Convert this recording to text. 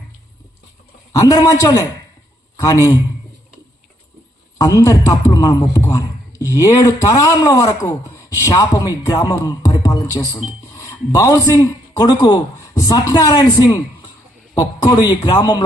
అందరు మంచోళ్ళే, కానీ అందరి తప్పులు మనం ఒప్పుకోవాలి. 7 తరాల వరకు శాపం ఈ గ్రామం పరిపాలన చేస్తుంది. భవన్ సింగ్ కొడుకు సత్యనారాయణ సింగ్ ఒక్కడు ఈ గ్రామంలో.